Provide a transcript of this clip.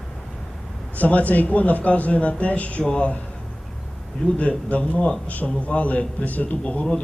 Сама ця ікона вказує на те, що люди давно шанували Пресвяту Богородицю.